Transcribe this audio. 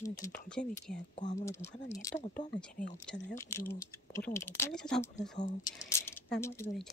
좀 덜 재밌게 했고 아무래도 사람이 했던 걸 또 하면 재미가 없잖아요. 그리고 보석을 너무 빨리 찾아버려서 나머지 놀이.